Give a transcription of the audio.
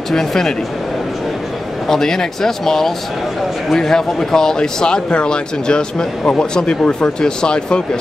To infinity. On the NXS models, we have what we call a side parallax adjustment, or what some people refer to as side focus.